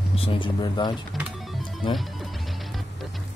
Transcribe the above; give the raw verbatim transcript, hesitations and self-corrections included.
Um Sonho de Liberdade, né?